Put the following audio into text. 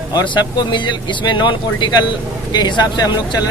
और सबको मिल इसमें नॉन पॉलिटिकल के हिसाब से हम लोग चल।